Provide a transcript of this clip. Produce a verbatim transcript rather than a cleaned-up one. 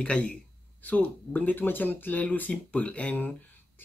Kaya. So benda tu macam terlalu simple and.